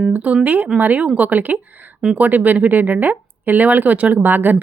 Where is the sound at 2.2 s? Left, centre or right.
Right.